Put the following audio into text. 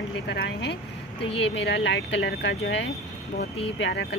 लेकर आए हैं। तो ये मेरा लाइट कलर का जो है बहुत ही प्यारा कलर।